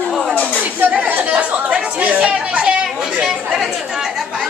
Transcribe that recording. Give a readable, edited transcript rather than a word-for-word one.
Share, share, share.